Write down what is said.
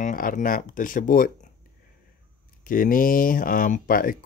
Arnab tersebut. Okey, ni 4 ekor.